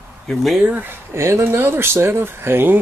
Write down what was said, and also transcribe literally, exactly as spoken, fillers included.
Your mirror and another set of hanging.